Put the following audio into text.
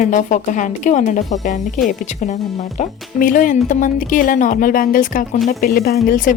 1.5 ఒక హ్యాండ్కి, 1.5 ఒక హ్యాండ్కి వేయించుకున్నాను అనమాట. మీలో ఎంతమందికి ఇలా నార్మల్ బ్యాంగిల్స్ కాకుండా పెళ్లి బ్యాంగిల్స్?